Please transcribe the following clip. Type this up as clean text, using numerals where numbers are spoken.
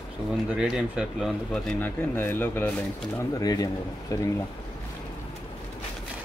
So இந்த radium ஷர்ட்டில் வந்து பார்த்தீங்கன்னாக்கா இந்த yellow colour lines எல்லாம் வந்து ரேடியம் வரும், சரிங்களா?